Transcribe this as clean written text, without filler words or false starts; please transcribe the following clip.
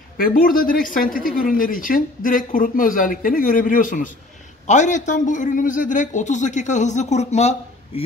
Ve burada direkt sentetik ürünleri için direkt kurutma özelliklerini görebiliyorsunuz. Ayrıca bu ürünümüze direkt 30 dakika hızlı kurutma,